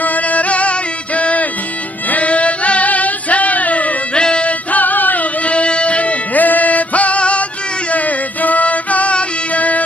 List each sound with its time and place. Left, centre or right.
0.0 s music: left
4.2 s music: left
4.6 s music: left